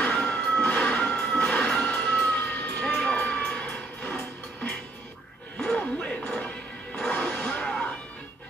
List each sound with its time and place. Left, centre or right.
0.0 s a sound: left
0.7 s music: left
1.1 s music: centre
1.5 s vehicle: left
2.8 s a sound: left
3.3 s music: left
5.6 s music: centre
7.1 s roaring cats: left